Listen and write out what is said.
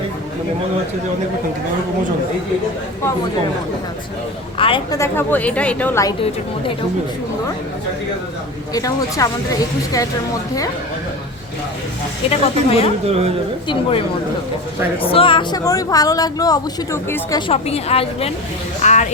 মানে মনে হচ্ছে যে অনেক ওজন, কিন্তু ওরকম ওজন না। কম ওজনের মধ্যে আছে। আর একটা দেখাবো এটা, এটাও লাইট ওয়েটের মধ্যে, এটাও খুব সুন্দর। এটা হচ্ছে আমাদের 21 ক্যারেটের মধ্যে। এটা কত ভাইয়া? 3 ভরির ভিতরে হয়ে যাবে। 3 ভরির মধ্যে। সো আশা করি ভালো লাগলো। অবশ্যই Tokyo square shopping আসবেন। আর।